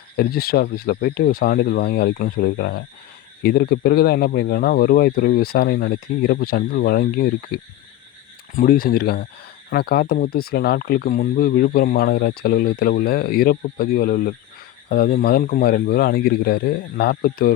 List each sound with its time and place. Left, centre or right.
0.2 s speech: left